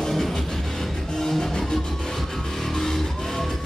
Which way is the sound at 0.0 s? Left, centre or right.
Centre.